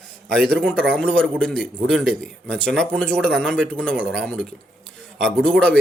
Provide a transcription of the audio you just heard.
ఆ ఎదురుగుంట రాముల వారి గుడి ఉండేది. మేము చిన్నప్పటి నుంచి కూడా దండం పెట్టుకునేవాళ్ళం రాముడికి. ఆ గుడి కూడా.